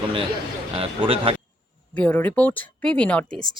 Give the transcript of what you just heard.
করে থাকে। Bureau report, PV North East.